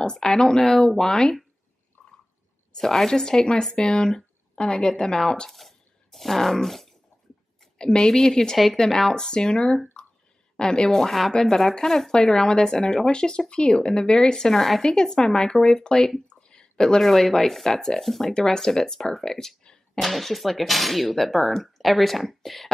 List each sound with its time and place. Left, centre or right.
0.1 s speech: centre
2.0 s a sound: left
2.7 s speech: centre
5.5 s a sound: centre
7.8 s speech: centre
11.0 s speech: centre
14.5 s speech: centre
14.8 s speech: centre
16.3 s a sound: left
17.0 s speech: centre
18.3 s speech: centre
20.0 s speech: centre